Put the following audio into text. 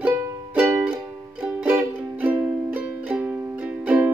(no speech)